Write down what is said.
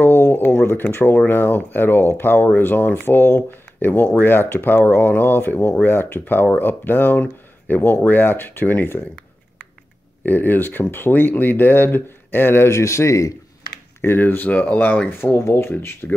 Over the controller now at all. Power is on full. It won't react to power on off. It won't react to power up down. It won't react to anything. It is completely dead, and as you see, it is allowing full voltage to go.